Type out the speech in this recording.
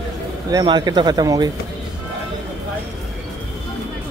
अरे मार्केट तो ख़त्म हो गई।